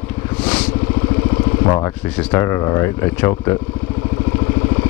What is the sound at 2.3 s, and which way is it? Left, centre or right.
Speech, centre.